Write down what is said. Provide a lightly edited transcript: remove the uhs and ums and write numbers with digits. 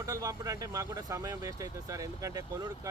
ఫోటోలు పంపడం అంటే మాకు కూడా సమయం వేస్ట్ అవుతుంది సార్. ఎందుకంటే కొనుడు.